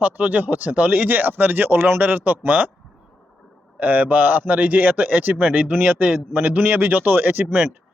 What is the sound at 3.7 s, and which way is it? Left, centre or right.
A man's voice, right.